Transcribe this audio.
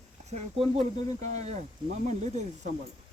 कोण बोलत नाही काय मग म्हणले ते सांभाळ.